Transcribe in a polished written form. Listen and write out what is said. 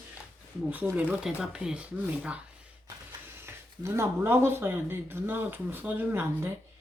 목소리로 대답했습니다. 누나 뭐라고 써야 돼? 누나가 좀 써주면 안 돼?